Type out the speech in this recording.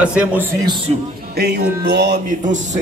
Fazemos isso em o nome do Senhor.